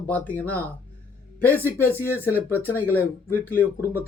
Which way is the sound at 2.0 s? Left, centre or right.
Left.